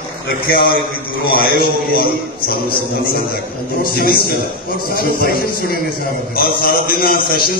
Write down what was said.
رکھیا اور اتنی دوروں آئے ہو اور سانوں سخن سانجھا کیتا۔ جی، بسم اللہ۔ اور سارے سیشن سنے نیں سارا دن۔ اور سارا دن سیشن۔